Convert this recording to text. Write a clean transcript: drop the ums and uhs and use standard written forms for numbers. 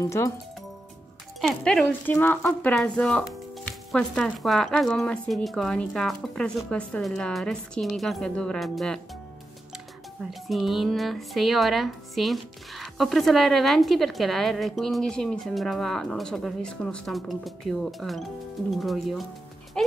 E per ultimo ho preso questa qua, la gomma siliconica. Ho preso questa della Reschimica che dovrebbe farsi in 6 ore, sì. Ho preso la R20 perché la R15 mi sembrava, non lo so, preferisco uno stampo un po' più duro io.